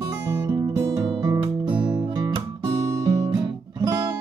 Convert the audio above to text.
(no speech)